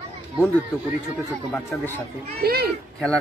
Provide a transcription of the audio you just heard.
বন্ধুত্ব করি ছোট ছোট বাচ্চাদের সাথে খেলা।